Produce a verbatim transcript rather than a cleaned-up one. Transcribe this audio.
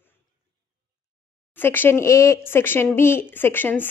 Section A, section B, section.